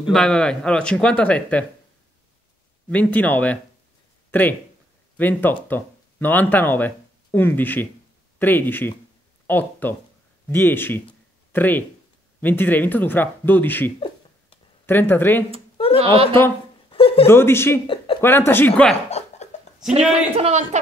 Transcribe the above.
Vai, vai, vai. Allora, 57, 29, 3, 28, 99, 11, 13, 8, 10, 3, 23, vinto tu fra 12, 33, 8, 12, 45. Signori,